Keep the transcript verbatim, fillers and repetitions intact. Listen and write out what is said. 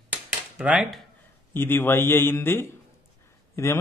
Right? ఇది why అయింది, ఇదేమో.